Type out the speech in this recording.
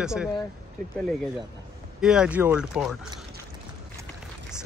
जैसे मैं ट्रिप पे लेके जाता। ये है जी ओल्ड पोर्ट।